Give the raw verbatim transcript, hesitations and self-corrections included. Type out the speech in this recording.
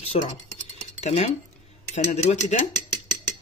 بسرعة. تمام. فأنا دلوقتي ده.